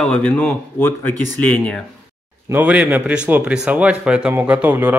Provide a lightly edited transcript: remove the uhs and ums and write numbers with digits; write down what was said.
Вино от окисления. Но время пришло прессовать, поэтому готовлю.